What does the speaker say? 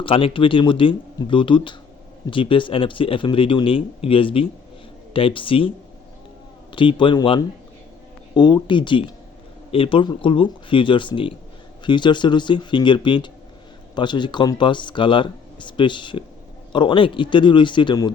কানেক্টিভিটির মধ্যে Bluetooth, GPS, NFC, FM radio নেই, USB type C, 3.1 OTG। এরপর করবো ফিচার্স নিয়ে। ফিচার্সে রয়েছে ফিঙ্গারপ্রিন্ট, পাশাপাশি compass, colour, space আর অনেক ইত্যাদি রয়েছে এটার মধ্যে।